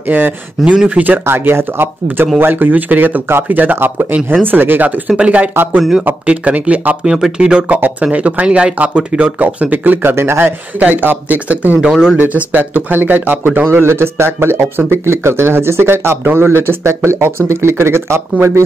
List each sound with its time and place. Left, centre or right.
0.1 s speech: right
5.5 s speech: right
5.8 s speech: centre
6.2 s speech: right
7.1 s speech: centre; by 10.1 s right
10.1 s speech: right
10.8 s speech: right
13.7 s speech: right